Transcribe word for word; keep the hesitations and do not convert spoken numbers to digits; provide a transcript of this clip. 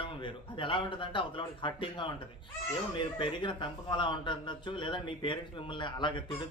వేరు. అది ఎలా ఉంటుందంటే అవతల వాడికి హర్టింగ్గా ఉంటుంది. ఏమో మీరు పెరిగిన పెంపకం అలా ఉంటుండొచ్చు, లేదా మీ పేరెంట్స్ మిమ్మల్ని అలాగే తిడు.